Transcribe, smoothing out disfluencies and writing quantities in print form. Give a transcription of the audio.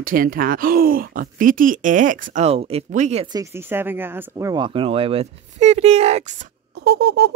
10 times. Oh, a 50X. Oh, if we get 67, guys, we're walking away with 50X. Oh.